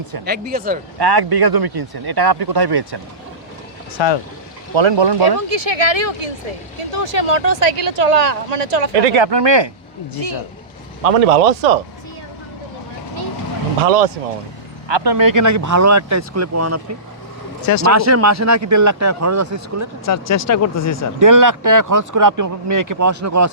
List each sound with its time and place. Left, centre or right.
0.3 s speech: centre
0.9 s speech: right
3.9 s speech: left
4.7 s speech: right
5.5 s speech: right
9.1 s speech: right
11.0 s speech: right
13.8 s speech: right
14.8 s speech: right
17.6 s speech: left
17.9 s speech: right
20.1 s speech: left
21.2 s speech: right